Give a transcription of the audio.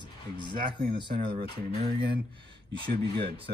Exactly in the center of the rotating mirror again, you should be good. So.